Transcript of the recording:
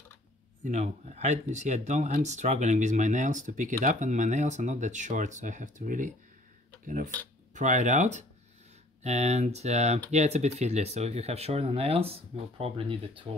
You know, you see, I'm struggling with my nails to pick it up, and my nails are not that short, so I have to really kind of pry it out. And yeah, it's a bit fiddly, so if you have shorter nails, you'll probably need a tool.